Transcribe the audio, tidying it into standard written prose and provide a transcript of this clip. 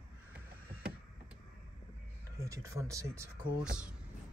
Heated front seats, of course.